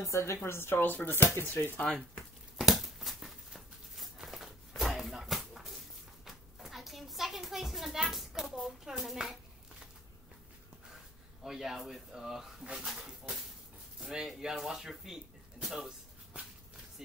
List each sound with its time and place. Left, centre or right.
0.0 s speech: left
2.5 s a sound: centre
11.4 s speech: centre